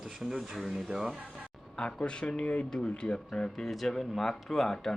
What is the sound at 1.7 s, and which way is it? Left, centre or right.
Speech, left.